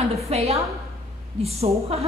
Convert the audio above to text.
De vijand die zo.